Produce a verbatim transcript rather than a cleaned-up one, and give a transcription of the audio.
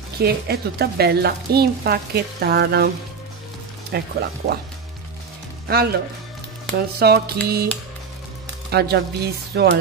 Che è tutta bella impacchettata. Eccola qua. Allora, non so chi ha già visto.